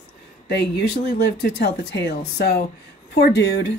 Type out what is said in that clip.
They usually live to tell the tale. So, poor dude.